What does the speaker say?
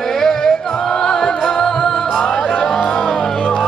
Kanha.